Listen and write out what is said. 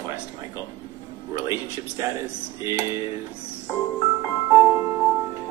West, Michael. Relationship status is.